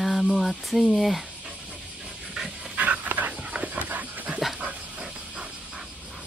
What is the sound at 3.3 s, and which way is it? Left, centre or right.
Dog, right.